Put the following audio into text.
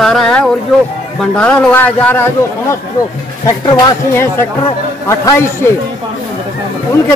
रहा है और जो भंडारा लगाया जा रहा है, जो समस्त जो सेक्टर वासी हैं सेक्टर 28 से उनके।